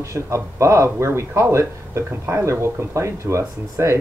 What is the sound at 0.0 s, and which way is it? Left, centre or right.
Speech, right.